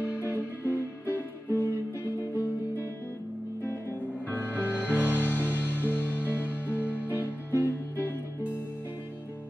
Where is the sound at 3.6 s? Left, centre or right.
Left.